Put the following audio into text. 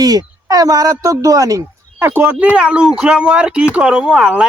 এ মারাত্মক দোয়ানি। কতদিন আলু উখরামো আর কি করমো আল্লাহ।